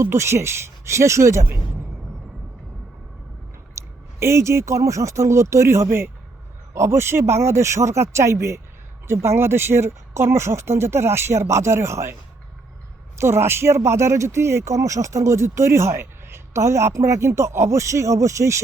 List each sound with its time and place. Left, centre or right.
0.0 s speech: right
3.8 s speech: right
5.6 s speech: right
13.1 s speech: right